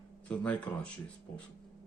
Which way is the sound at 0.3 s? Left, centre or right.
Centre.